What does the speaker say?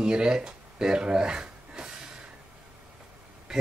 Per.